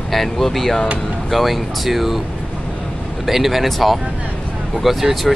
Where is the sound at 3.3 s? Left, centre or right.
Centre.